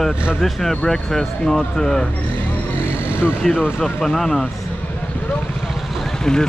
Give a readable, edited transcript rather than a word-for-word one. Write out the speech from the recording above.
Traditional breakfast, not 2 kilos of bananas. In this